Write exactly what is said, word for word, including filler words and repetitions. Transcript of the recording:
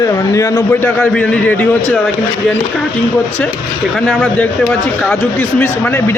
নিরানব্বই টাকার বিরিয়ানি রেডি হচ্ছে, তারা কিন্তু বিরিয়ানি কাটিং করছে। এখানে আমরা দেখতে পাচ্ছি কাজু কিশমিশ, মানে।